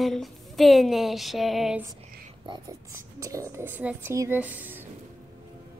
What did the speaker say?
Finishers. Let's do this. Let's see this.